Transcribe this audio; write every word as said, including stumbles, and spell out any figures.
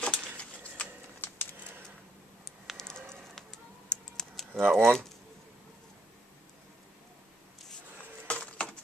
That one.